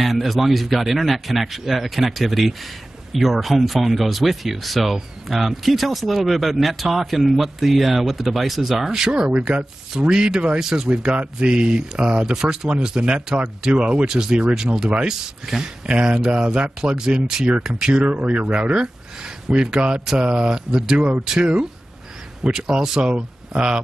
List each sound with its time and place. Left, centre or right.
0.0 s a man's voice: centre
11.1 s speech: right
14.0 s a man's voice: centre
14.7 s speech: right
15.0 s a man's voice: centre
18.0 s speech: right
22.5 s speech: centre